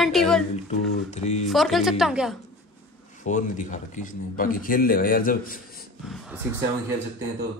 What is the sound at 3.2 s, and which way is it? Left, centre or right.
A man's voice, left.